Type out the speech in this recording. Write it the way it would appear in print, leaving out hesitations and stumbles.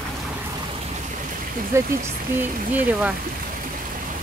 Экзотическое дерево.